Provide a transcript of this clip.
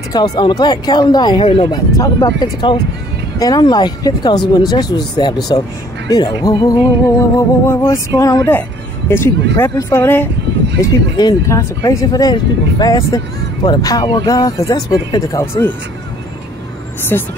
Pentecost on the calendar. I ain't heard nobody talk about Pentecost. And I'm like, Pentecost is when the church was established. So, you know, what's going on with that? Is people prepping for that? Is people in the consecration for that? Is people fasting for the power of God? Because that's what the Pentecost is. Since the